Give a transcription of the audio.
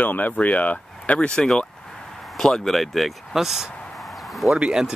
Film every single plug that I dig. What to be.